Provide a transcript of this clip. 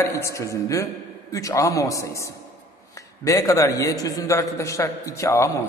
X çözündü. 3A mol sayısı. B kadar Y çözündü arkadaşlar. 2A mol.